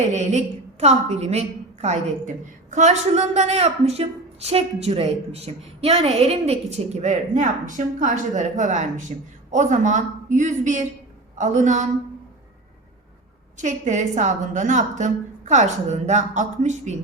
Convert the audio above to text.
TL'lik tahvilimi kaydettim. Karşılığında ne yapmışım? Çek ciro etmişim. Yani elimdeki çeki ne yapmışım? Karşı tarafa vermişim. O zaman 101 alınan çekler hesabında ne yaptım? Karşılığında 60.000.